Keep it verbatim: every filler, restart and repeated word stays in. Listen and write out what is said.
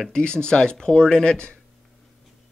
A decent sized port in it.